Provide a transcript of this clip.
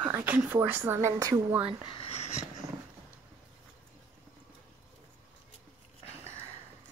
I can force them into one.